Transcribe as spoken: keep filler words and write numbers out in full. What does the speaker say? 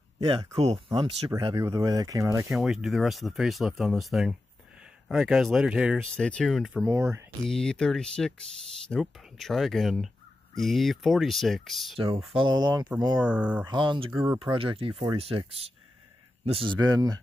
Yeah, cool. I'm super happy with the way that came out. I can't wait to do the rest of the facelift on this thing. All right, guys, later taters. Stay tuned for more E thirty-six. Nope, try again. E forty-six. So follow along for more Hans Gruber Project E forty-six. This has been